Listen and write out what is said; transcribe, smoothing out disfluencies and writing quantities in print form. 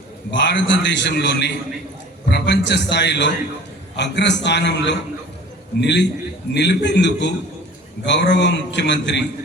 భారతదేశంలోనే ప్రపంచ స్థాయిలో అగ్రస్థానంలో నిలిపేందుకు గౌరవ ముఖ్యమంత్రి.